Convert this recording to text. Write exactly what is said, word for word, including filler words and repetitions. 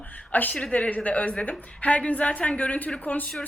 Aşırı derecede özledim. Her gün zaten görüntülü konuşuyoruz.